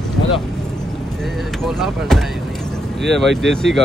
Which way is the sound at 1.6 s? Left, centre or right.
Centre.